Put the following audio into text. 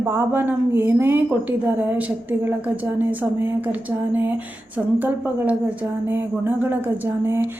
ಬಾಬಾ ನಮ್ಗೆ ಏನೇ ಕೊಟ್ಟಿದ್ದಾರೆ, ಶಕ್ತಿಗಳ ಖಜಾನೆ, ಸಮಯ ಖಜಾನೆ, ಸಂಕಲ್ಪಗಳ ಖಜಾನೆ, ಗುಣಗಳ ಖಜಾನೆ.